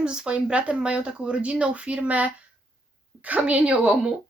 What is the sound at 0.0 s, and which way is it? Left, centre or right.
A woman's voice, centre.